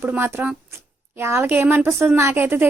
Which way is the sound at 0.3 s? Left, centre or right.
Right.